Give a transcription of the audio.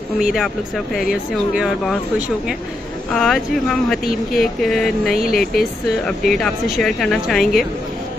उम्मीद है आप लोग सब खैरियत से होंगे और बहुत खुश होंगे। आज हम हतीम की एक नई लेटेस्ट अपडेट आपसे शेयर करना चाहेंगे।